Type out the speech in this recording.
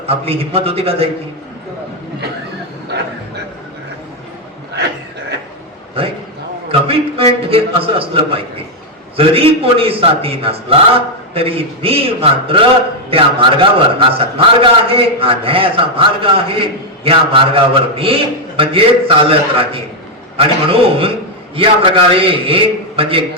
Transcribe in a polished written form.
आपली हिंमत होती का जायची? नाही. कमिटमेंट हे असं असलं पाहिजे, जरी कोणी साथी नसला तरी मी मात्र त्या मार्गावर, हा सन्मार्ग आहे, हा न्यायाचा मार्ग आहे, या मार्गावर मी म्हणजे चालत राहीन. आणि म्हणून या प्रकारे म्हणजे.